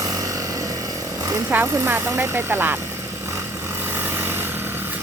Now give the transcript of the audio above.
ตื่นเช้าขึ้นมาต้องได้ไปตลาด